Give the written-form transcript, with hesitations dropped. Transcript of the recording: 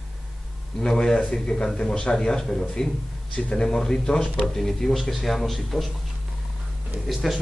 No voy a decir que cantemos arias, pero en fin, si tenemos ritos, por primitivos que seamos y toscos. Esta es